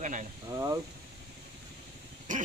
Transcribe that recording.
Cái này nè. Ờ.